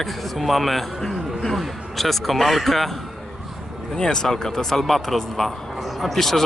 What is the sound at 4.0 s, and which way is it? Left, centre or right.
A man's voice, centre.